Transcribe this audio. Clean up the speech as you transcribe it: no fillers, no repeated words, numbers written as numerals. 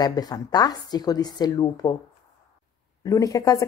Sarebbe fantastico, disse il lupo. L'unica cosa